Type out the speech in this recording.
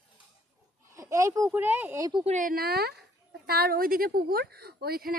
এই পুকুরে না, তার ওইদিকে পুকুর, ওইখানে।